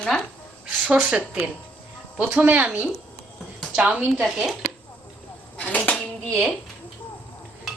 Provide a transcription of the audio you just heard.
না সর্ষের তেল। প্রথমে আমি চাউমিনটাকে আমি ডিম দিয়ে।